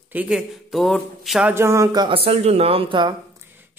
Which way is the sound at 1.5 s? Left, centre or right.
Right.